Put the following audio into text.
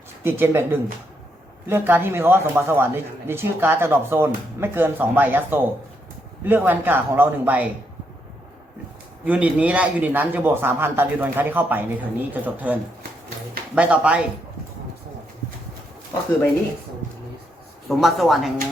ติด gen break 1เลือกการ์ดที่มีคำว่าสมบัติสวรรค์ในชื่อการ์ดจาก drop zone ไม่เกิน2ใบยัด soul เลือก vanguard ของเราหนึ่งใบ unit นี้และ unit นั้นจะบวก 3,000 ตามจำนวนการ์ดที่เข้าไปใน turn นี้จะจบ turn ใบต่อไป ก็คือใบนี้ สมบัติสวรรค์แห่ง